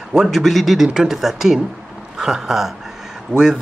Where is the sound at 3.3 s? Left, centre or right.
Right.